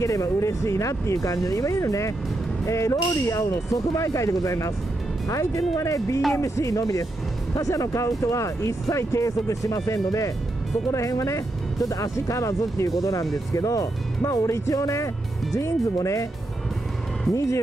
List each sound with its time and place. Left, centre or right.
0.0 s speech: left
17.3 s speech: centre